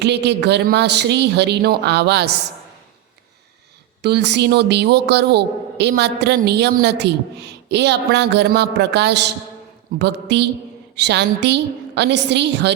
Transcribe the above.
એટલે કે ઘરમાં શ્રી હરિનો આવાસ. તુલસીનો દીવો કરવો એ માત્ર નિયમ નથી, એ આપણા ઘરમાં પ્રકાશ, ભક્તિ, શાંતિ અને શ્રી હરિ.